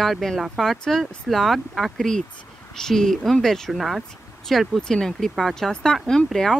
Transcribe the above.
Galbeni la față, slabi, acriți și înverșunați, cel puțin în clipa aceasta, îmi preiau.